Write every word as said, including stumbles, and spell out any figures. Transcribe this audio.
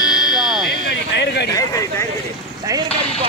Tyre ಗಾಡಿ, tyre ಗಾಡಿ, tyre ಗಾಡಿ.